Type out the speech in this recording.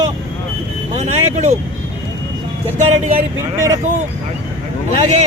మా నాయకుడు జగ్గారెడ్డి గారి పిలుపు మేరకు, అలాగే.